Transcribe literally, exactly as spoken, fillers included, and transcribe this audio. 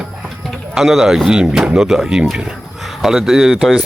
A no tak, imbir, no tak, imbir. Ale y, to jest